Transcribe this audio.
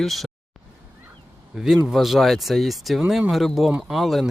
Він вважається їстівним грибом, але не